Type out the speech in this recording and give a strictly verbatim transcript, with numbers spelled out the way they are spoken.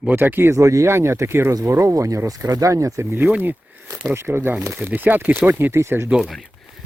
Бо такі злодіяння, такі розворовування, розкрадання — це мільйонні розкрадання, це десятки, сотні тисяч доларів.